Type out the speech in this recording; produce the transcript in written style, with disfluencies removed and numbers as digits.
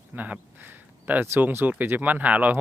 นะครับ แต่สูงสุดก็จะประมาณ